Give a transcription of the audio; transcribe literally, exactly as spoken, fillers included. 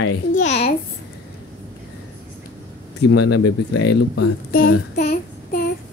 Yes. Gimana Baby Cry? Lupa. Tes tes tes.